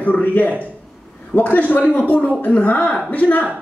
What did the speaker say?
الحريات. وقتاش نوليو نقولوا نهار مش نهار.